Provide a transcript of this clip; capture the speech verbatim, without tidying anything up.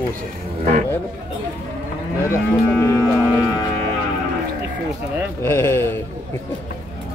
Força, tá vendo? Mede a força mesmo, galera. De força, né? É.